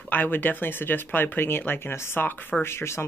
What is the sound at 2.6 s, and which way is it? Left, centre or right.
Speech, left.